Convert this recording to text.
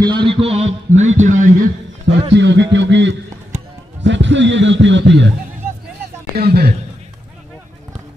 खिलाड़ी को आप नहीं चिढ़ाएंगे तो अच्छी होगी, क्योंकि सबसे ये गलती होती है।